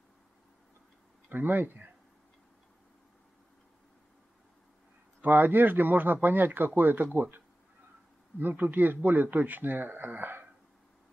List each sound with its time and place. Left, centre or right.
1.3 s speech: right
5.2 s speech: right